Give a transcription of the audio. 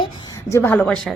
যে ভালোবাসার।